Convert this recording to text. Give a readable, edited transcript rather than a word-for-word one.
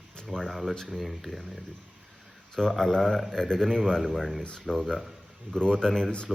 వాడి ఆలోచన ఏంటి అనేది. సో అలా ఎదగనివ్వాలి వాడిని స్లోగా. గ్రోత్ అనేది స్లో.